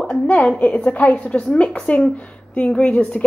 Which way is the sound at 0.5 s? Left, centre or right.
Left.